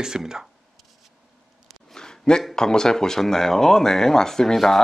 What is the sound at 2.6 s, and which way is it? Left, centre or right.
Speech, left.